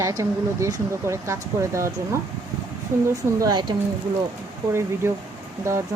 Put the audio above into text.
আইটেমগুলো দিয়ে সুন্দর করে কাজ করে দেওয়ার জন্য, সুন্দর সুন্দর আইটেমগুলো করে ভিডিও দেওয়ার জন্য।